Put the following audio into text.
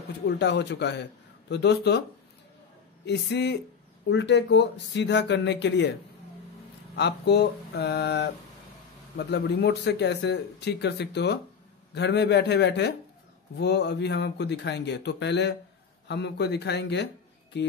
कुछ उल्टा हो चुका है। तो दोस्तों इसी उल्टे को सीधा करने के लिए आपको मतलब रिमोट से कैसे ठीक कर सकते हो घर में बैठे बैठे, वो अभी हम आपको दिखाएंगे। तो पहले हम आपको दिखाएंगे कि।